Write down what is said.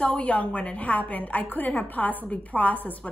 So young when it happened, I couldn't have possibly processed what